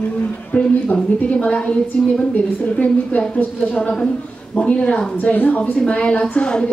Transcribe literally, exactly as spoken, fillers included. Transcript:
प्रेमगीत भन्ने बित्तिकै मलाई अहिले चिन्ने पनि धेरै जस्तो प्रेमगीतको एक्ट्रेस पूजा शर्मा पनि भनिरहेको हुन्छ होइन। अभियसली माया लाग्छ अलिकति।